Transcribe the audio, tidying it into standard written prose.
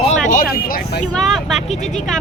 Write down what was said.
बांधकाम किंवा बाकीचे जी कामं.